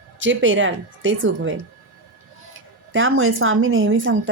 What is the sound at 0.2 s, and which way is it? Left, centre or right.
Speech, right.